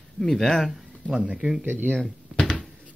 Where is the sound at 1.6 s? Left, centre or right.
Right.